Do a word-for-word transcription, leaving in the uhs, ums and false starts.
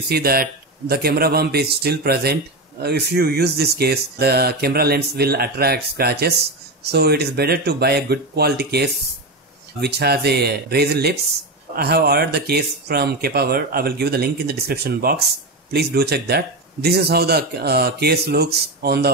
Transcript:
See that the camera bump is still present. Uh, if you use this case, the camera lens will attract scratches. So it is better to buy a good quality case which has a raised lips. I have ordered the case from Keepower. I will give the link in the description box. Please do check that. This is how the uh, case looks on the